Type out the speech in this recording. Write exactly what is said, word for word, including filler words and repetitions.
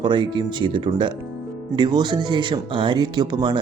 പറയുകയും ചെയ്തിട്ടുണ്ട്. ഡിവോഴ്സിന് ശേഷം ആര്യയ്ക്കൊപ്പമാണ്.